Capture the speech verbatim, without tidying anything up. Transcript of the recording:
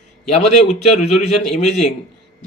यामध्ये उच्च resolution imaging.